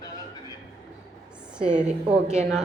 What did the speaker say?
சரி, ஓகேண்ணா.